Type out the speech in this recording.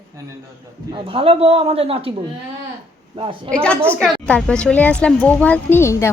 ভালো বউ আমাদের নাতি বউ। তারপর চলে আসলাম বউ ভাত নিয়ে।